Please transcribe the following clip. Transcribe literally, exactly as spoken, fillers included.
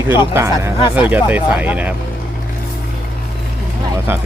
คือลูกตาลนะฮะก็คือจะใสๆนะครับ กล่องละสาม